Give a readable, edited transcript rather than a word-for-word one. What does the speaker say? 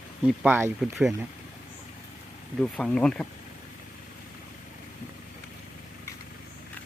มีป่าอยู่เพื่อนๆครับ ดูฝั่งโน้นครับ